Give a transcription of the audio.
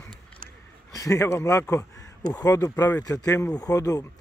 Nije vam lako, u hodu pravite temu, u hodu.